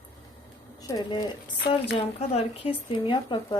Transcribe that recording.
Şöyle saracağım kadar kestiğim yaprakları.